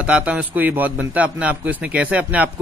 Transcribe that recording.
बताता हूँ इसको, ये बहुत बनता है अपने आप को, इसने कैसे अपने आप को।